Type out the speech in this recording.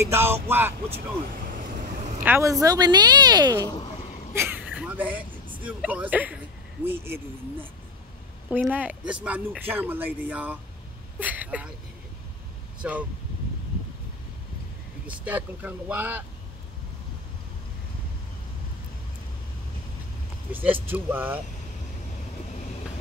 Dog, what? What you doing? I was zooming in. Oh, okay. My bad. Still recording. It's okay. We ain't editing nothing. We not. This my new camera lady, y'all. All right. So you can stack them kind of wide. If that's too wide.